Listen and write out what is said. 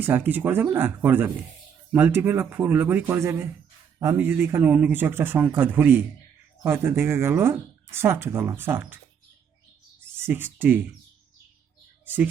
আর কিছু করা যাবে না? করা যাবে। Multiple of four হলে পরেই করা যাবে। আমি যদি এখানে অন্য কিছু একটা সংখ্যা ধরি, হয়তো দেখা গেল 60 ধরলাম, 60, 60।